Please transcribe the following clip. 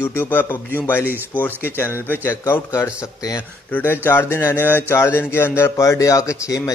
YouTube पर PUBG mobile sports के channel पे चेकआउट कर सकते हैं। टोटल 4 दिन रहने वाले, 4 दिन के अंदर पर डे आके 6 मैच।